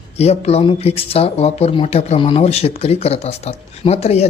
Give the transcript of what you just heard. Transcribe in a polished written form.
या प्लॅनोफिक्सचा वापर मोठ्या प्रमाणावर शेतकरी करत असतात. मात्र या